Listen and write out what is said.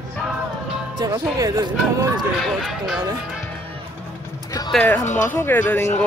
제가 소개해드린 터널이죠, 이거 어쨌든 간에. 그때 한번 소개해드린 거.